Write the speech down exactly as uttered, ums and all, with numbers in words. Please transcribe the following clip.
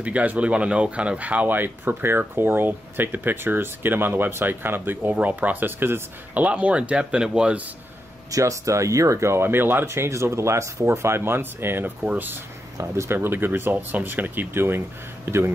If you guys really wanna know kind of how I prepare coral, take the pictures, get them on the website, kind of the overall process, 'cause it's a lot more in depth than it was just a year ago. I made a lot of changes over the last four or five months, and of course, uh, there's been really good results, so I'm just gonna keep doing, doing.